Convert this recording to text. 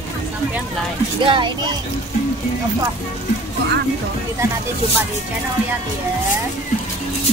Sampean like. Enggak, ini ngevlog. Kita nanti jumpa di channel Yanti ya.